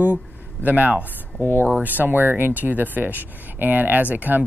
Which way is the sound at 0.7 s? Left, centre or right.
Right.